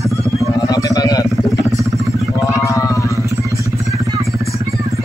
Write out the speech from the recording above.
Ya, rame banget. Wah.